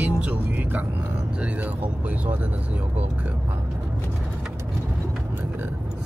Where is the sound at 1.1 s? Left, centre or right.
Centre.